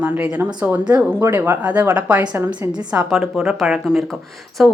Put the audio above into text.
அன்றைய தினம். ஸோ வந்து உங்களுடைய அதை வடை பாயசம் செஞ்சு சாப்பாடு போடுற பழக்கம் இருக்கும். ஸோ.